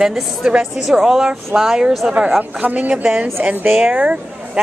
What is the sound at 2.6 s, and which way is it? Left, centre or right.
Speech, right.